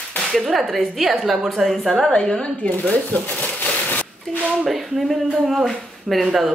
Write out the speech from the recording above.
Es que dura 3 días la bolsa de ensalada, yo no entiendo eso. Tengo hambre, no he merendado nada. Merendado.